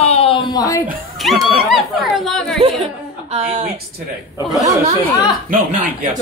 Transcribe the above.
Oh my. How far along are you? 8 weeks today. A brother or sister? No, 9, yes.